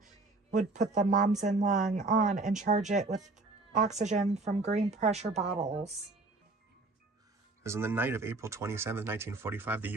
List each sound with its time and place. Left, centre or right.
0.0 s a sound: right
1.4 s speech: right
7.6 s speech: centre